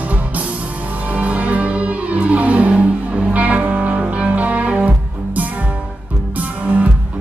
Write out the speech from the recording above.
(no speech)